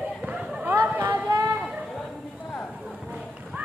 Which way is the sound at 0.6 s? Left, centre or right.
Right.